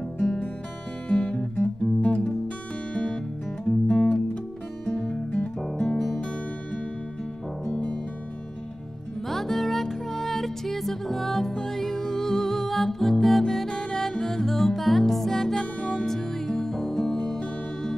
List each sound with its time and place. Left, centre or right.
1.0 s music: left
5.6 s music: centre
9.3 s music: centre